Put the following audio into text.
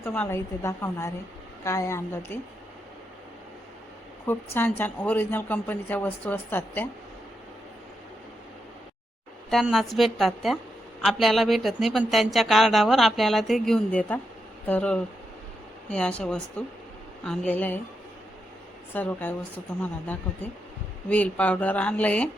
तुम्हाला इथे दाखवणार आहे काय आणलं ते. खूप छान छान ओरिजिनल कंपनीच्या वस्तू असतात त्या, त्यांनाच भेटतात त्या, आपल्याला भेटत नाही, पण त्यांच्या कार्डावर आपल्याला ते घेऊन देतात. तर हे अशा वस्तू आणलेल्या आहे. सर्व काही वस्तू तुम्हाला दाखवते. व्हील पावडर आणलं आहे.